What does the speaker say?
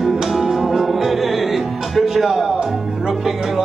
Hey, good job. Rooking.